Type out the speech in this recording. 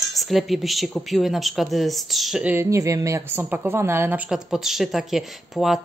W sklepie byście kupiły na przykład z trzy, nie wiem jak są pakowane, ale na przykład po trzy takie płaty.